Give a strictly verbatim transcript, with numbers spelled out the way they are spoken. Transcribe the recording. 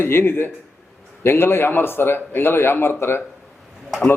ಏನಿದೆ, ಹೆಂಗೆಲ್ಲ ಯಾಮಾರಿಸ್ತಾರೆ, ಹೆಂಗೆಲ್ಲ ಯಾಮಾರ್ತಾರೆ ಅನ್ನೋದು.